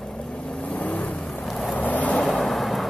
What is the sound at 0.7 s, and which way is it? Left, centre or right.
Vehicle, left.